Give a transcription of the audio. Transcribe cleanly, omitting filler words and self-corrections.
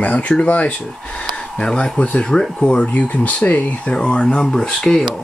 Mount your devices. Now, like with this Ripchord, you can see there are a number of scales.